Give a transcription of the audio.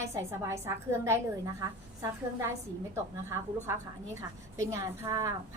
ใส่สบายซักเครื่องได้เลยนะคะซักเครื่องได้สีไม่ตกนะคะ คุณลูกค้าขานี่ค่ะ เป็นงานผ้า